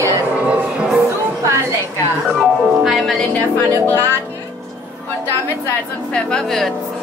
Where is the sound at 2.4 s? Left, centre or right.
Centre.